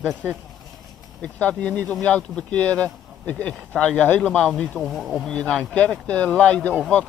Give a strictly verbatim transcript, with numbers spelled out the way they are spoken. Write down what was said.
That's it. Ik sta hier niet om jou te bekeren. Ik, ik sta hier helemaal niet om, om je naar een kerk te leiden of wat.